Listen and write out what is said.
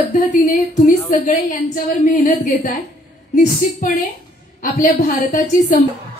पद्धतीने तुम्ही सगळे यांच्यावर मेहनत घेताय, निश्चितपणे आपल्या भारताची.